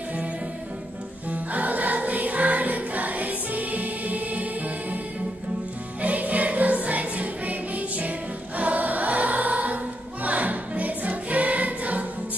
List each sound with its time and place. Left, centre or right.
1.3 s music: right
5.9 s music: right
8.5 s choir: right
10.2 s music: right